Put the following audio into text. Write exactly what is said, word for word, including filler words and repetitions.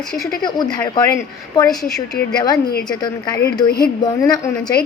শিশুটিকে উদ্ধার করেন। পরে শিশুটির দেওয়া নির্যাতনকারীর দৈহিক বর্ণনা অনুযায়ী।